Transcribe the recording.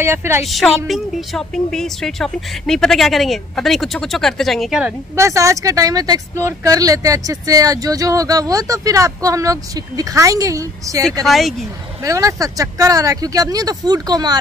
या फिर शॉपिंग भी, स्ट्रीट शॉपिंग नहीं पता क्या करेंगे, पता नहीं कुछ कुछ करते जाएंगे क्या रानी। बस आज का टाइम है तो एक्सप्लोर कर लेते हैं अच्छे से, जो जो होगा वो तो फिर आपको हम लोग दिखाएंगे ही, शेयर दिखाएगी। मेरे को ना चक्कर आ रहा है क्योंकि अब नहीं तो फूड कोमा।